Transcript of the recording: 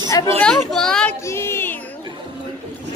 É pro meu vlog!